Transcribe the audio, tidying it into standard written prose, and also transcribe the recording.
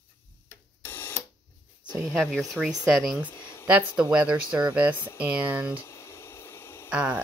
So you have your three settings. That's the weather service and